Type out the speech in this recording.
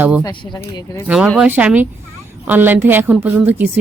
আমার বয়সে আমি অনলাইন থেকে এখন পর্যন্ত কিছু।